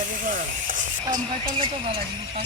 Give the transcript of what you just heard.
কম খাইতে তো ভালো।